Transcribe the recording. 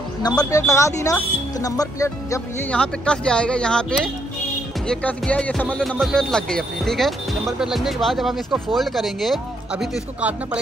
Number plate लगा दी ना, तो नंबर प्लेट जब ये यहाँ पे कस जाएगा, यहाँ पे ये कस गया, ये समझ लो नंबर प्लेट लग गई अपनी, ठीक है। नंबर प्लेट लगने के बाद जब हम इसको फोल्ड करेंगे, अभी तो इसको काटना पड़ेगा।